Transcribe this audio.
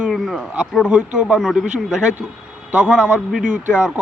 Upload হইতো বা notification দেখাইতো, তখন আমার ভিডিওতে আর।